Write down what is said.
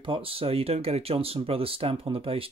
Pots. You don't get a Johnson Brothers stamp on the base.